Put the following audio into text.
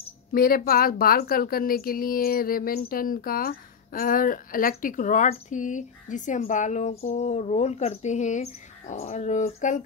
मेरे पास बाल कर्ल करने के लिए रेमिंगटन का इलेक्ट्रिक रॉड थी, जिसे हम बालों को रोल करते हैं और कर्ल।